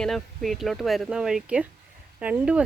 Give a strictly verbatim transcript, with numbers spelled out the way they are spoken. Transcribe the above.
ഇങ്ങനെ വീട്ടിലോട്ട് വരുന്ന വഴിക്ക് രണ്ട്.